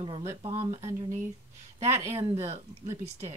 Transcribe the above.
Lip balm underneath. That and the lippie stick.